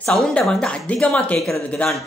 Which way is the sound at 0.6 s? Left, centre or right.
Centre.